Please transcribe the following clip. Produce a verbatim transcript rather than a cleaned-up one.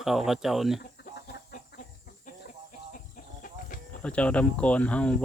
เขาเขาเจ้านี่ เขาเจ้าดำก่อนเฮา.